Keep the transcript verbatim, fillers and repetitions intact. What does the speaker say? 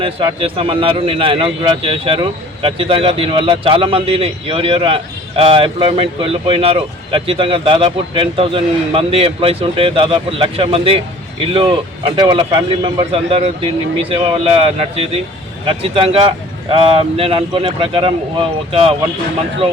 Start చేస్తామన్నారు. నిన్న announce కూడా చేశారు. ఖచ్చితంగా దీనివల్ల చాలా మందిని ఎవరెవరు ఎంప్లాయ్మెంట్ వెళ్ళిపోయినారు, ఖచ్చితంగా దాదాపు టెన్ థౌజండ్ మంది ఎంప్లాయీస్ ఉంటే దాదాపు లక్ష మంది ఇల్లు, అంటే వాళ్ళ ఫ్యామిలీ మెంబర్స్ అందరూ దీన్ని మీ సేవ వల్ల నడిచేది. ఖచ్చితంగా ఆ, నేను అనుకునే ప్రకారం ఒక వన్ టూ మంత్స్లో.